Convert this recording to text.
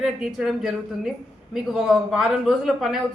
తీర్చడం జరుగుతుంది. మీకు వారం రోజుల పని అవుతుంది.